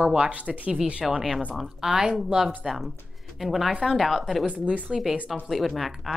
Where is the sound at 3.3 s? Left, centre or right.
Centre.